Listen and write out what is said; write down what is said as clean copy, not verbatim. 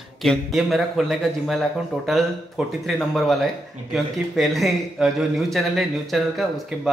क्योंकि ये मेरा खोलने का Gmail account total 43 number वाला है, क्योंकि पहले जो न्यूज़ चैनल है, न्यूज़ चैनल का उसके बाद।